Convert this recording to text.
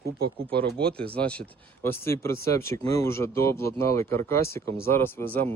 Купа-купа роботи. Значить, ось цей прицепчик ми вже дообладнали каркасиком. Зараз веземо.